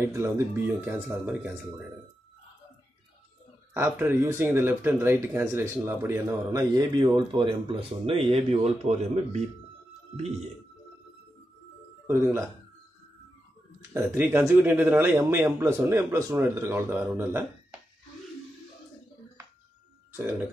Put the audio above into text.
ரைட்டில் வந்து பியும் கேன்சல் ஆகிற மாதிரி கேன்சல் பண்ணிவிடுங்க. After using the left and right கேன்சலேஷனில் அப்படி என்ன வரும்னா AB whole power m plus 1, AB whole power m, B BA. புரியுதுங்களா? அது three கன்சிக்யூட்டிவ்ன்றதுனால M M plus 1, M plus 1 எடுத்துருக்கோம், அவ்வளோதான், வேறு ஒன்றும் இல்லை. ஸோ என்னோட.